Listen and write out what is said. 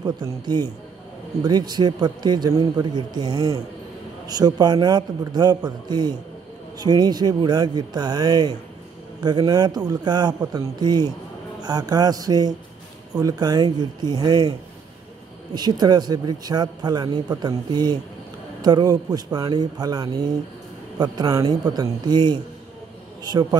पतन्ति, वृक्ष से पत्ते जमीन पर गिरते हैं। सोपानात् वृद्धः पतति, सीढ़ी से बूढ़ा गिरता है। गगनात् उल्काः पतन्ति, आकाश से उल्काएं गिरती हैं। इसी तरह से वृक्षात् फलानि पतन्ति, तरोः पुष्पाणि फलानि पत्राणि पतन्ति। सोपा।